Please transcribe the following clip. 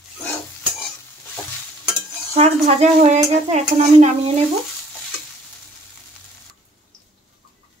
শাক ভাজা হয়ে গেছে, এখন আমি নামিয়ে নেব।